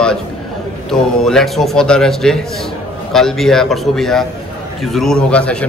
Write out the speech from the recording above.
आज। तो let's hope for the rest day, कल भी है परसों भी है कि ज़रूर होगा सेशन।